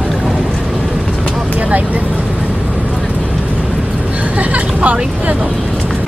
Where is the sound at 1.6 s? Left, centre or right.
Right.